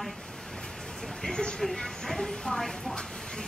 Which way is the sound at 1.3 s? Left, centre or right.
Centre.